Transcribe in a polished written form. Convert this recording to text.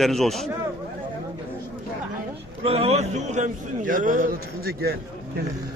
Olsun. Ulan hava soğuk hemsin ya. Gel pazardan çıkınca gel.